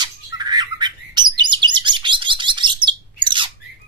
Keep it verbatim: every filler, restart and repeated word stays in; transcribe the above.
(no speech)